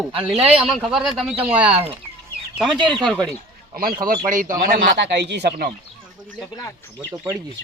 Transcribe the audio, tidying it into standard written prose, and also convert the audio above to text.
અને લીલાઈ, અમને ખબર છે તમે ચમ આયા છો. તમે ચેરી ખબર પડી? અમને ખબર પડી તો. મને માતા કહી જી સપનમ. ખબર તો પડી ગઈ છે.